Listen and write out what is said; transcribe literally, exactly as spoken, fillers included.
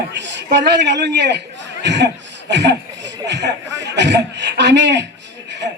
पदरात घालून घे. आणि.